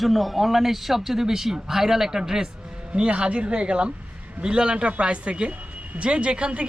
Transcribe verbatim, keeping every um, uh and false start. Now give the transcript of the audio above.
জন্য অনলাইনে সবচেয়ে বেশি ভাইরাল একটা ড্রেস নিয়ে হাজির হয়ে গেলাম বিল্লাল এন্টারপ্রাইজ থেকে। যে যেখান থেকে।